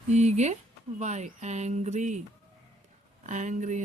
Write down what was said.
ಹೀಗೆ Y, angry. Angry.